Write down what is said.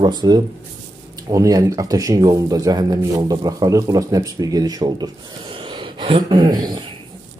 Burası onu yəni atəşin yolunda, cəhənnəmin yolunda buraxarıq. Burası nə pis bir gediş yoludur.